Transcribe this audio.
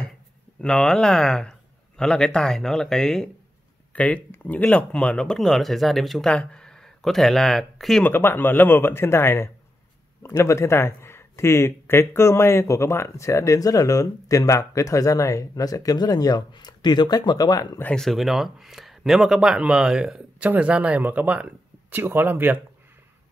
Nó là cái tài, nó là cái những cái lộc mà nó bất ngờ nó xảy ra đến với chúng ta. Có thể là khi mà các bạn mà lâm vào vận thiên tài này, lâm vận thiên tài thì cái cơ may của các bạn sẽ đến rất là lớn, tiền bạc cái thời gian này nó sẽ kiếm rất là nhiều, tùy theo cách mà các bạn hành xử với nó. Nếu mà các bạn mà trong thời gian này mà các bạn chịu khó làm việc.